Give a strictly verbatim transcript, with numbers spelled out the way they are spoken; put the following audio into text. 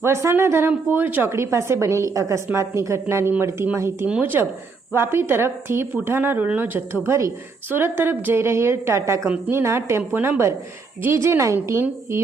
વલસાડના ધરમપુર ચોકડી પાસે બનેલી અકસ્માતની ઘટનાની મળતી માહિતી મુજબ, વાપી તરફથી પૂઠાના રોલનો જથ્થો ભરી સુરત તરફ જઈ રહેલ ટાટા કંપનીના tempo number G J nineteen.